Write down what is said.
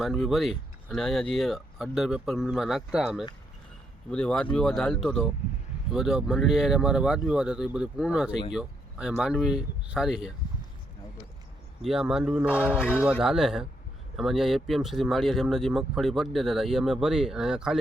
માંડવી ભરી અને અહીંયા જે હળદર પેપર મિલમાં નાખતા અમે, એ બધી વાદ વિવાદ હાલતો હતો. એ બધો મંડળી હારે અમારે વાદ વિવાદ હતો, એ બધું પૂર્ણ થઈ ગયો. અહીંયા માંડવી સારી છે. જે આ માંડવીનો વિવાદ હાલે છે એમાં જ્યાં એપીએમસીથી માળીએ એમને જે મગફળી ભરી દેતા હતા એ અમે ભરી અને અહીંયા ખાલી.